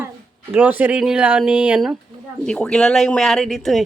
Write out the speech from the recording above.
Grocery nila ni ano. Hindi ko kilala yung may-ari dito eh.